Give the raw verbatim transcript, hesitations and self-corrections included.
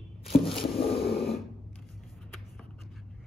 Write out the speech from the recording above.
(no speech)